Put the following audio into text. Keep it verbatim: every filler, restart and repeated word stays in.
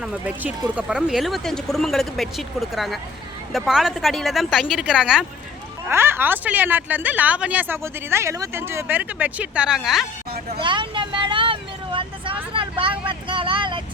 நம்ம பெட்ஷீட் கொடுக்க போகிறோம். எழுபத்தஞ்சு குடும்பங்களுக்கு பெட்ஷீட் கொடுக்குறாங்க. இந்த பாலத்துக்கு அடியில் தான் தங்கியிருக்கிறாங்க. ஆ, ஆஸ்திரேலியா நாட்டிலேருந்து லாவண்யா சகோதரி தான் எழுபத்தஞ்சு பேருக்கு பெட்ஷீட் தராங்க. ఏమన్నా మేడం, మీరు వంద సంవత్సరాలు బాగా బతకాలా.